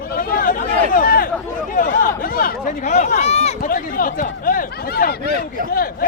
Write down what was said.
제니 가. 바짝 해줘, 바짝. 바짝 올라오게.